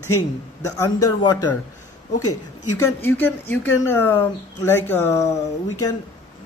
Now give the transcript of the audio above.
Thing, the underwater. Okay, you can like we can.